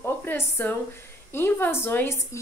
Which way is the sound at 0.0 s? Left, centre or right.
Left.